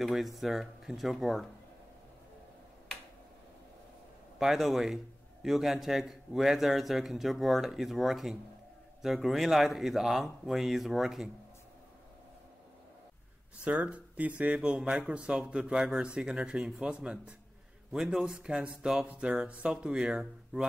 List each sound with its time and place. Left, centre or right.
0.0 s a man's voice: centre
4.4 s a man's voice: centre
13.6 s speech: right
17.9 s speech: centre